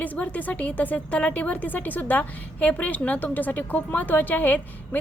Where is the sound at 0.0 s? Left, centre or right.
Left.